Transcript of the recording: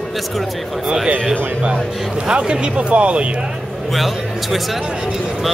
Let's call it 3.5. Okay, 3.5. How can people follow you? Well, Twitter,